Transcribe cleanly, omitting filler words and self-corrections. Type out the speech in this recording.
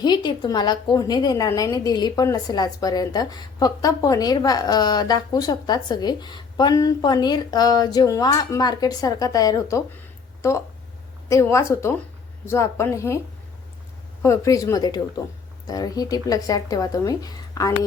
ही टीप तुम्हाला कोणी देणार नाही आणि दिली पण नसेल आजपर्यंत. फक्त पनीर दाखवू शकतात सगळे, पण पनीर जेव्हा मार्केटसारखा तयार होतो तो तेव्हाच होतो जो आपण हे फ्रीजमध्ये ठेवतो. तर ही टीप लक्षात ठेवा तुम्ही. आणि.